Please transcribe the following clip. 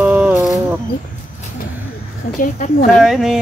Khay ꞌnị